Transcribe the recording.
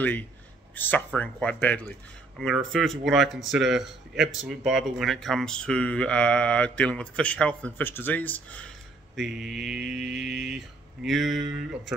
Suffering quite badly. I'm going to refer to what I consider the absolute Bible when it comes to dealing with fish health and fish disease. The new, I'm trying